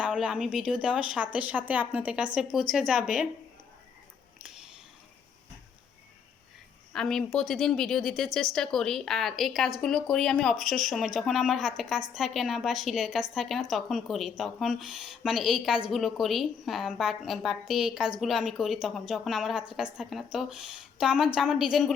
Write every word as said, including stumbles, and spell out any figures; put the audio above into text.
তাহলে আমি ভিডিও দেওয়ার সাথে সাথে আপনাদের কাছে পৌঁছে যাবে। আমি প্রতিদিন ভিডিও দিতে চেষ্টা করি, আর এই কাজগুলো করি আমি অবসর সময়, যখন আমার হাতে কাজ থাকে না বা শিলের কাজ থাকে না তখন করি, তখন মানে এই কাজগুলো করি, বাড়তি এই কাজগুলো আমি করি তখন, যখন আমার হাতের কাজ থাকে না। তো তো আমার জামার ডিজাইনগুলো।